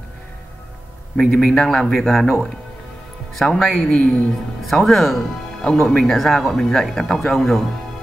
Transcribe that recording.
Mình thì mình đang làm việc ở Hà Nội. Sáng hôm nay thì 6 giờ ông nội mình đã ra gọi mình dậy cắt tóc cho ông rồi.